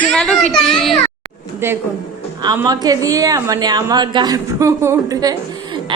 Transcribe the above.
Hello Kitty. দেখুন আমাকে দিয়ে মানে আমার গায়ে উঠে।